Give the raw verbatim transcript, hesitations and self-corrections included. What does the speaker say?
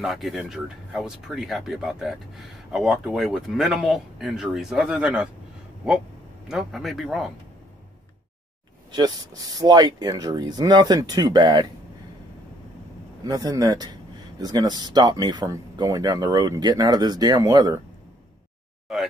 Not get injured. I was pretty happy about that. I walked away with minimal injuries other than a, well, no, I may be wrong. Just slight injuries. Nothing too bad. Nothing that is gonna stop me from going down the road and getting out of this damn weather. But